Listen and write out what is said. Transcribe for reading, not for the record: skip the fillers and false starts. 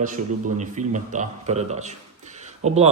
Ваші улюблені фільми та передачі. Обладнання.